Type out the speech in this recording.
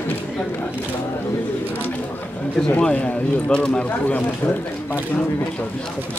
म यहाँ यो दरबारमार्ग प्रोग्राममा छु, 5 मिनट पुग्छ, 20-25।